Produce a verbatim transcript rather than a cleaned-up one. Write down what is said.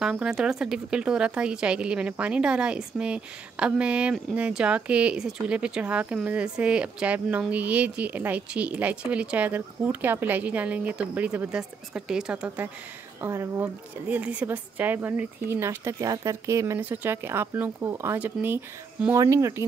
काम करना थोड़ा सा डिफ़िकल्ट हो रहा था। ये चाय के लिए मैंने पानी डाला इसमें। अब मैं जाके इसे चूल्हे पे चढ़ा के मज़े से अब चाय बनाऊंगी। ये जी इलायची, इलायची वाली चाय अगर कूट के आप इलायची डालेंगे तो बड़ी ज़बरदस्त उसका टेस्ट आता होता है। और वो जल्दी जल्दी से बस चाय बन रही थी। नाश्ता तैयार करके मैंने सोचा कि आप लोगों को आज अपनी मॉर्निंग रूटीन।